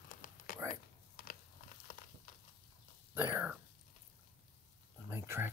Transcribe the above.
Right there. Make track.